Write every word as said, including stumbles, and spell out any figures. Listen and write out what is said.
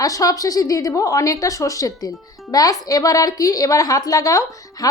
আর সব শেষে দিয়ে দেবো অনেকটা সর্ষের তেল। ব্যাস, এবার আর কি, এবার হাত লাগাও। হাত।